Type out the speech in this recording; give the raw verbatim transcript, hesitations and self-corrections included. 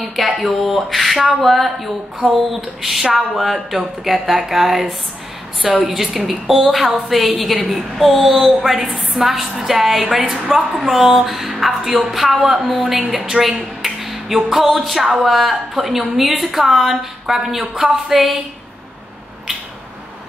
You get your shower, your cold shower. Don't forget that, guys. So you're just gonna be all healthy, you're gonna be all ready to smash the day, ready to rock and roll after your power morning drink, your cold shower, putting your music on, grabbing your coffee.